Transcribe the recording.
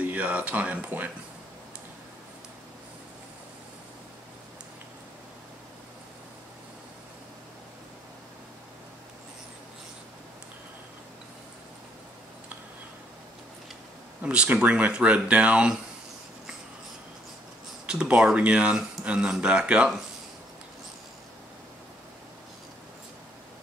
The tie-in point. I'm just going to bring my thread down to the barb again and then back up.